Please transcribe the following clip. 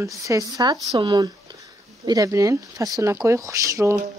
300 сомон. Ира бинен, фасонакҳои хушрӯ.